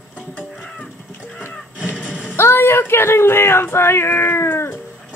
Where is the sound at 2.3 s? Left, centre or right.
Left.